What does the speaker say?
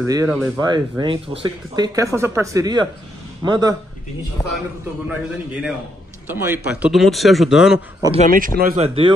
Levar evento. Você que quer fazer parceria, manda. E tem gente que fala que o Toguro não ajuda ninguém, né, mano? Tamo aí, pai. Todo mundo se ajudando. Obviamente que nós não é Deus.